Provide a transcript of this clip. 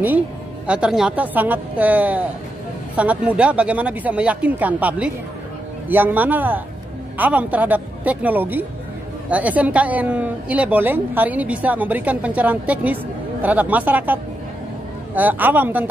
Ini ternyata sangat mudah bagaimana bisa meyakinkan publik yang mana awam terhadap teknologi. SMKN Ile Boleng hari ini bisa memberikan pencerahan teknis terhadap masyarakat awam tentang.